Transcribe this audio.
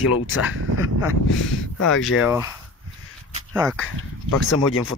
Louce. Takže jo. Tak, pak sem hodím.